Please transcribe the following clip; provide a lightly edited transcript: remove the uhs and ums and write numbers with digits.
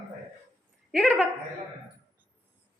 इकडे बघ.